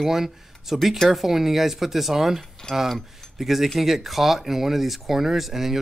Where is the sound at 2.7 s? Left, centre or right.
Left.